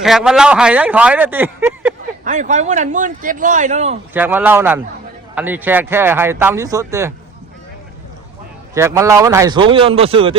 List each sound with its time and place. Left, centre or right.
0.0 s speech: centre
2.2 s speech: centre
4.1 s speech: centre
8.7 s speech: centre